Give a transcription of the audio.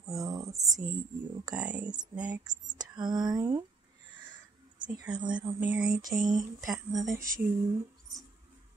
Will see you guys next time. See her little Mary Jane patent leather shoes.